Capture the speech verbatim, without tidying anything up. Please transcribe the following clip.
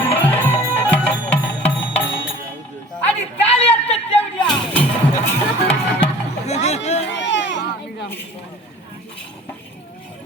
அடி தாலியத்த தேவடியா.